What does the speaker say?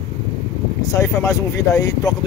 Isso aí foi mais um vídeo aí, troca do